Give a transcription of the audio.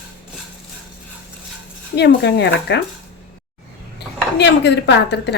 ഇനി നമുക്കങ്ങ് ഇറക്കാം. ഇനി നമുക്കിതൊരു പാത്രത്തിൽ.